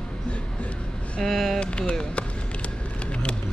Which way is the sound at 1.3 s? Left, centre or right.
Centre.